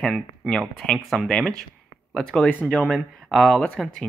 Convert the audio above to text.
can, you know, tank some damage. Let's go, ladies and gentlemen. Let's continue.